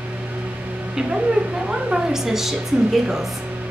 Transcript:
My one brother says shits and giggles.